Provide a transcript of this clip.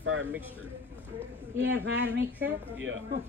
Fryer mixture. Air fryer mixer? Yeah.